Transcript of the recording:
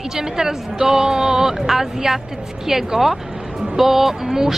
Idziemy teraz do azjatyckiego, bo